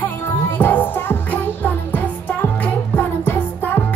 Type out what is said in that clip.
This that pink venom, this that pink venom, this that.